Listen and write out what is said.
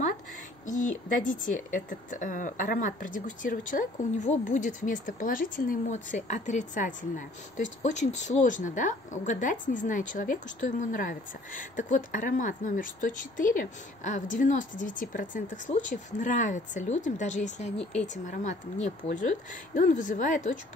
И дадите этот аромат продегустировать человеку, у него будет вместо положительной эмоции отрицательная. То есть очень сложно, да, угадать, не зная человека, что ему нравится. Так вот, аромат номер 104 в 99% случаев нравится людям, даже если они этим ароматом не пользуются, и он вызывает очень